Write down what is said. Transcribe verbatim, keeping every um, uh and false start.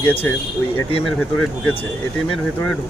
গেছে, ওই এটিএম এর ভেতরে ঢুকেছে। এটিএম এর ভেতরে।